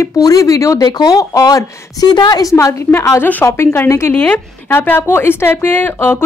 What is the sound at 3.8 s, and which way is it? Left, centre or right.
Speech, left.